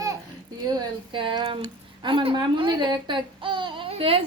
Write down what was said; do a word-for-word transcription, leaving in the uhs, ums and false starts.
You welcome. আমার মামুনির একটা তেজ।